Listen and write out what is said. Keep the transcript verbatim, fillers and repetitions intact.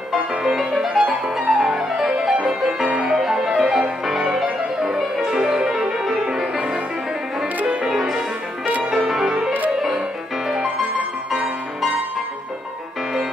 (no speech)